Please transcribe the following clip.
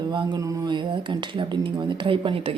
வாங்கணும் ஏதாவது கண்ட்ரியில் அப்படின்னு நீங்கள் வந்து ட்ரை பண்ணிட்டு.